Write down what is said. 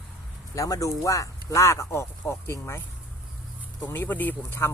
แล้วมาดูว่ารากออกจริงไหม ตรงนี้พอดีผมชำ